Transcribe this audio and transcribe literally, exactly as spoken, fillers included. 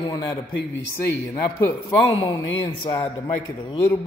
One out of P V C, and I put foam on the inside to make it a little bit.